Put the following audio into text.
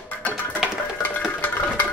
(no speech)